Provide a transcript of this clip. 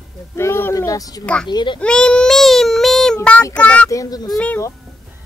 Pega um pedaço de madeira e fica batendo no cipó.